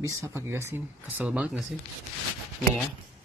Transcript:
Bisa pakai gas ini. Kesel banget gak sih? Nih ya.